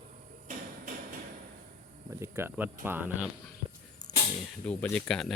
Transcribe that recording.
บรรยากาศวัดป่านะครับ นี่ดูบรรยากาศนะ